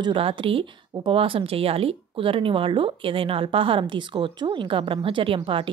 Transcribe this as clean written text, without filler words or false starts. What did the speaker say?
రాత్రి ఉపవాసం చేయాలి. కుదరని వాళ్ళు ఏదైనా అల్పాహారం తీసుకోవచ్చు. ఇంకా బ్రహ్మచర్యం.